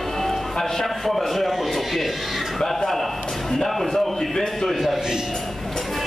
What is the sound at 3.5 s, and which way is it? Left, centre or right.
A man's voice, centre.